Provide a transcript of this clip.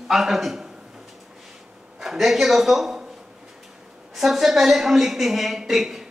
आकृति। देखिए दोस्तों, सबसे पहले हम लिखते हैं ट्रिक।